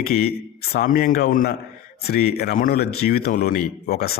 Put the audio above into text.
సామ్యంగా ఉన్న శ్రీ రమణుల జీవితంలోని ఒక.